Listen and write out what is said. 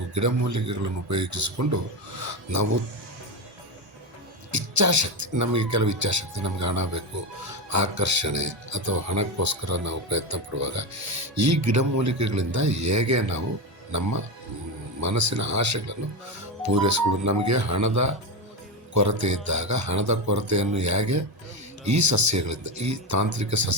ಗಿಡಮೂಲಿಕೆಗಳನ್ನು ಉಪಯೋಗಿಸಿಕೊಂಡು ನಾವು ಇಚ್ಛಾಶಕ್ತಿ, ನಮಗೆ ಕೆಲವು ಇಚ್ಛಾಶಕ್ತಿ, ನಮಗೆ ಹಣ ಬೇಕು, ಆಕರ್ಷಣೆ ಅಥವಾ ಹಣಕ್ಕೋಸ್ಕರ ನಾವು ಪ್ರಯತ್ನ ಪಡುವಾಗ ಈ ಗಿಡಮೂಲಿಕೆಗಳಿಂದ ಹೇಗೆ ನಾವು ನಮ್ಮ ಮನಸ್ಸಿನ ಆಸೆಗಳನ್ನು ಪೂರೈಸ್ಕೊಳ್ಳೋದು. ನಮಗೆ ಹಣದ ಕೊರತೆ ಇದ್ದಾಗ ಹಣದ ಕೊರತೆಯನ್ನು ಹೇಗೆ ಈ ಸಸ್ಯಗಳಿಂದ, ಈ ತಾಂತ್ರಿಕ ಸಸ್ಯ.